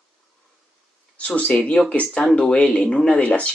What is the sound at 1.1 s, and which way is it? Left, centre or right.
Speech, left.